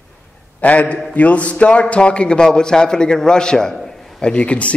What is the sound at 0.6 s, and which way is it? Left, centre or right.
A man's voice, left.